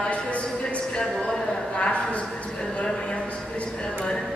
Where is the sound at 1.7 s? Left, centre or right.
Left.